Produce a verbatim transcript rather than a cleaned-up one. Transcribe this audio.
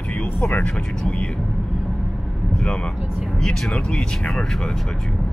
距，由后面车去注意，知道吗？你只能注意前面车的车距。